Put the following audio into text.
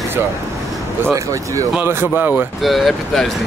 Bizar. Dat is echt wat je wil. Wat een gebouwen. Dat heb je thuis niet.